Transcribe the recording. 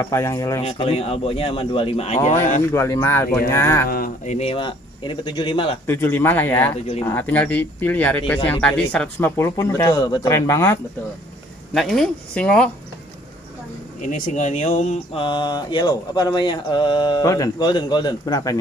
Apa yang yellow yang Ya, kalau yang albonya emang 25 aja. Oh, yang ini 25 albonya. Iya, ini mah ini 75 lah. 75 lah ya. Ya, 75. Nah, tinggal dipilih ya, request yang tadi 150 pun udah keren banget. Betul. Nah, ini singo. Ini Syngonium yellow, apa namanya? Golden. Golden. Berapa ini?